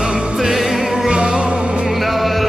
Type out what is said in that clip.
Something wrong. Now I